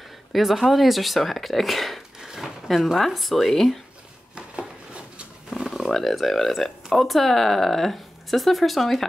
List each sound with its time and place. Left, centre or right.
0.3 s speech: centre
2.1 s speech: centre
4.4 s a sound: centre
5.5 s speech: centre